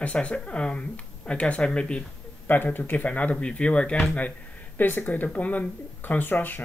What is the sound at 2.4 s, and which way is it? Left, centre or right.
Speech, left.